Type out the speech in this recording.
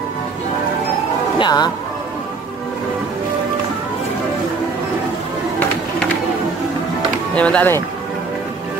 Ya. Ini mantap nih.